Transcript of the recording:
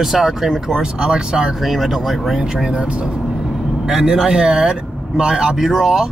Sour cream, of course. I like sour cream. I don't like ranch or any of that stuff. And then I had my albuterol.